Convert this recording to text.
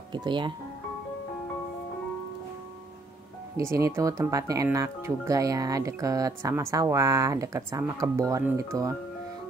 Gitu ya. Di sini tuh tempatnya enak juga ya, deket sama sawah, deket sama kebon gitu.